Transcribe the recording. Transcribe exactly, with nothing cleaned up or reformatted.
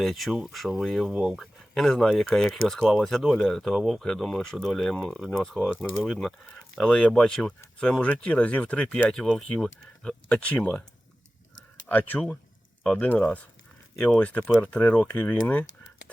Я чув, що виє вовк. Я не знаю, яка як його склалася доля того вовка. Я думаю, що доля йому в нього склалась незавидна. Але я бачив в своєму житті разів три-п'ять вовків очима. А чув один раз. І ось тепер три роки війни.